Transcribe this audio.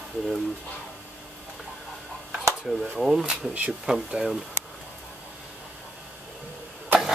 Turn that on, it should pump down.